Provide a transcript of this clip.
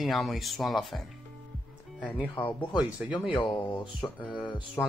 Finiamo il 酸辣粉。哎，你好，不好意思，有没有酸？